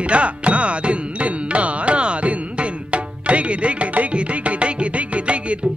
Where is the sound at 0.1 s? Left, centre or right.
Right.